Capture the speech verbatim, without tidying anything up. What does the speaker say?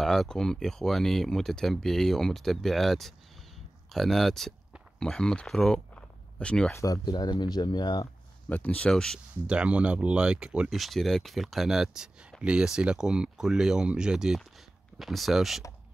معاكم إخواني متتبعي ومتتبعات قناة محمد برو، أشني وحفظ رب العالمين جميعا. ما تنساوش تدعمونا باللايك والاشتراك في القناة ليصلكم كل يوم جديد. ما تنساوش.